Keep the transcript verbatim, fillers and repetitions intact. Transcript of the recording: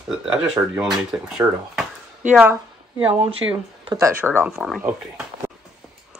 I just heard you wanted me to take my shirt off. Yeah. Yeah, won't you put that shirt on for me? Okay.